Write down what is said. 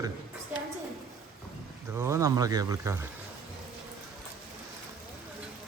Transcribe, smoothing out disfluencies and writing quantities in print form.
ഇതോ നമ്മളെ cable car.